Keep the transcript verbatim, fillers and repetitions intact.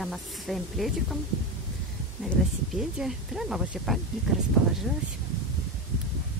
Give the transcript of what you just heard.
Прямо со своим пледиком на велосипеде, прямо возле памятника расположилась.